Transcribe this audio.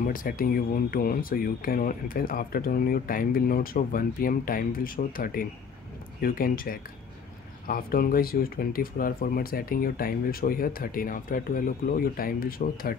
Setting you want to on, so you can on. And friends, after turn on, your time will not show 1 PM, time will show 13. You can check. After on guys, use 24-hour format setting, your time will show here 13. After 12 o'clock your time will show 13.